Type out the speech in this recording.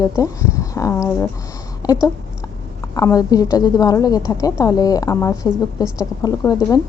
আর এই তো, আমার ভিডিওটা যদি ভালো লেগে থাকে তাহলে আমার ফেসবুক পেজটাকে ফলো করে দেবেন।